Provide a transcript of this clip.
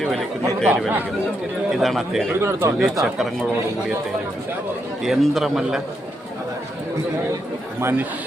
വലിക്കുന്ന തേര് വലിക്കുന്നു. ഇതാണ് ആ തേര്, വലിയ ചക്രങ്ങളോടുകൂടിയ തേര്. യന്ത്രമല്ല, മനുഷ്യ.